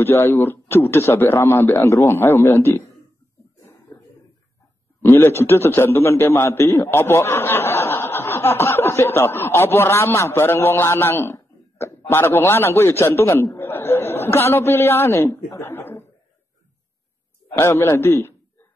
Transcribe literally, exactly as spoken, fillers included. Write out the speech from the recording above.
Bojo ayu judes sampai ramah ambek angger wong. Ayo milih ndi? Milih judes sejantungan kayak mati, apa sik to? Apa ramah bareng wong lanang? Marek wong lanang kowe ya jantungan. Enggak ono pilihane. Ayo milih ndi?